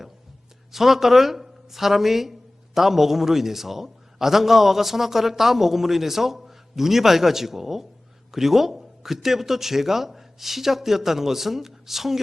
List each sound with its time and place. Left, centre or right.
0.7 s speech: centre